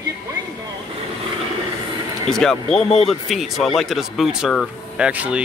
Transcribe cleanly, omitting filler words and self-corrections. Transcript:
He's got blow molded feet, so I like that his boots are actually